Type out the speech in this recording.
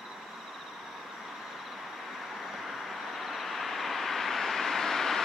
(no speech)